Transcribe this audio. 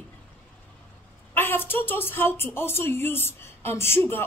I have taught us how to also use sugar.